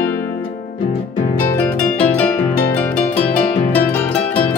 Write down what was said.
(no speech)